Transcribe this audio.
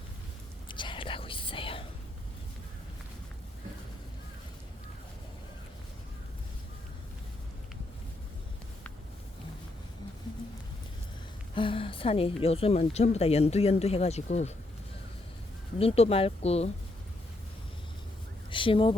잘 가고 있어요. 아, 산이 요즘은 전부 다 연두연두 해가지고 눈도 맑고 심호흡.